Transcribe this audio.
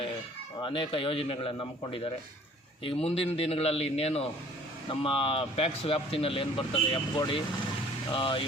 ಅನೇಕ ಯೋಜನೆಗಳನ್ನು ಹಮ್ಮಿಕೊಂಡಿದ್ದಾರೆ. ಈಗ ಮುಂದಿನ ದಿನಗಳಲ್ಲಿ ಇನ್ನೇನು ನಮ್ಮ ಪ್ಯಾಕ್ಸ್ ವ್ಯಾಪ್ತಿನಲ್ಲಿ ಏನು ಬರ್ತದೆ, ಹೆಬ್ಬಗೋಡಿ.